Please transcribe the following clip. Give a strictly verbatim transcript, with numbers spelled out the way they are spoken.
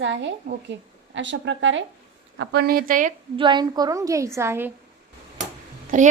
आहे. ओके, अशा प्रकारे आपण इथं एक जॉईंट करून घ्यायचं आहे. तर हे.